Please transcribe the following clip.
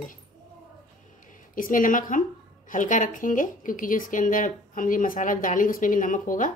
इसमें नमक हम हल्का रखेंगे क्योंकि जो इसके अंदर हम ये मसाला डालेंगे उसमें भी नमक होगा।